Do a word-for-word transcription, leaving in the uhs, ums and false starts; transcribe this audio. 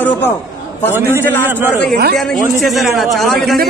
రూపం ఫస్ట్ నుంచి లాస్ట్ వరకు ఎన్టీఆర్ ని యూజ్ చేశారు అన్న చాలా విధంగా.